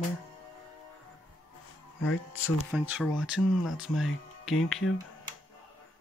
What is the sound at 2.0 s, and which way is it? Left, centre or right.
Speech, left.